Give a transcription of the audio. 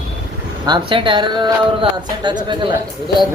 Absent ಯಾರ್ಯಾರ ಅವ್ರದ್ದು absent ಹಚ್ಬೇಕಲ್ಲ.